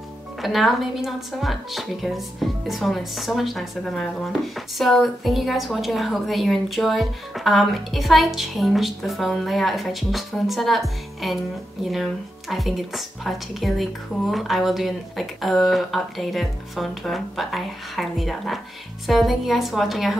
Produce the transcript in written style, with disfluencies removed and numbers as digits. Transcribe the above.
But now maybe not so much because this phone is so much nicer than my other one. So thank you guys for watching. I hope that you enjoyed. If I changed the phone layout, if I changed the phone setup, and you know, I think it's particularly cool, I will do like a updated phone tour, but I highly doubt that. So thank you guys for watching. I hope